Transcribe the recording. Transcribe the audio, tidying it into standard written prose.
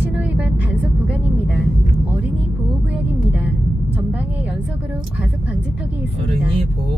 신호위반 단속 구간입니다. 어린이 보호구역입니다. 전방에 연속으로 과속 방지턱이 있습니다. 어린이 보호.